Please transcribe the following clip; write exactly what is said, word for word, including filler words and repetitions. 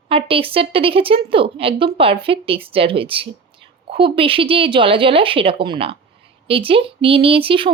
আর টেক্সচারটা দেখেছেন তো, একদম পারফেক্ট টেক্সচার হয়েছে। খুব বেশি যে জলা জলা সেরকম না। এই যে নিয়ে নিয়েছি।